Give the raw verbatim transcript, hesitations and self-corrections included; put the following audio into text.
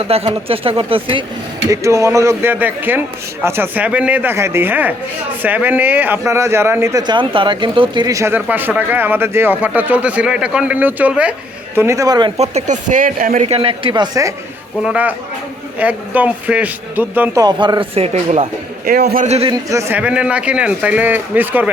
দেখানোর চেষ্টা করতেছি, একটু মনোযোগ দিয়ে দেখেন। আচ্ছা, সেভেন এ দেখাই দিই। হ্যাঁ, সেভেন এ আপনারা যারা নিতে চান তারা কিন্তু তিরিশ হাজার পাঁচশো টাকায় আমাদের যে অফারটা চলতেছিল এটা কন্টিনিউ চলবে, তো নিতে পারবেন। প্রত্যেকটা set American active আছে, কোনোটা একদম ফ্রেশ, দুর্দান্ত অফারের সেট এগুলা। এই অফার যদি সেভেন এ না কিনেন তাহলে মিস করবেন।